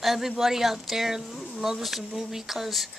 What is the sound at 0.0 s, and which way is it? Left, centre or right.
Speech, centre.